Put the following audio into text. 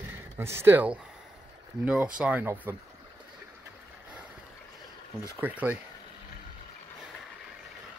And still no sign of them. I'll just quickly